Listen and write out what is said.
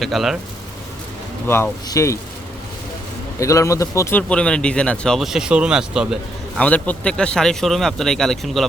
Colour, wow, সেই। এগুলোর মধ্যে প্রচুর পরিমাণে ডিজাইন আছে, অবশ্যই শোরুমে আসতে হবে। আমাদের প্রত্যেকটা শাড়ির শোরুমে আপনারা এই কালেকশনগুলো।